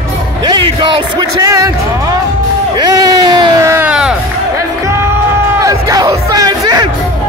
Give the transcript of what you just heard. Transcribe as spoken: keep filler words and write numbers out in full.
There you go. Switch hands. Uh-huh. Yeah. Let's go. Let's go, Sergeant.